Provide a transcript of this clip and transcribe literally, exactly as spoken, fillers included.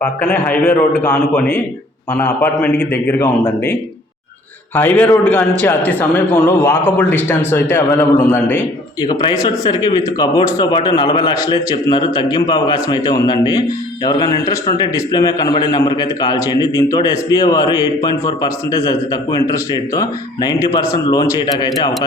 పక్కనే హైవే రోడ్డుకు ఆనుకొని మన అపార్ట్మెంట్కి దగ్గరగా ఉందండి. హైవే రోడ్డు కానించి అతి సమీపంలో వాకబుల్ డిస్టెన్స్ అయితే అవైలబుల్ ఉందండి. ఇక ప్రైస్ వచ్చేసరికి విత్ కబోర్డ్స్తో పాటు నలభై లక్షలు అయితే చెప్తున్నారు. తగ్గింపు అవకాశం అయితే ఉందండి. ఎవరికైనా ఇంట్రెస్ట్ ఉంటే డిస్ప్లే మీద కనబడే నెంబర్కి అయితే కాల్ చేయండి. దీంతో ఎస్బీఐ వారు eight point four percentage అతి తక్కువ ఇంట్రెస్ట్ రేట్తో ninety percent loan చేయడానికి అయితే అవకాశం.